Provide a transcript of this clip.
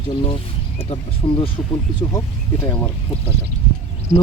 জন্য একটা সুন্দর সুফল কিছু হোক, এটাই আমার প্রত্যাশা।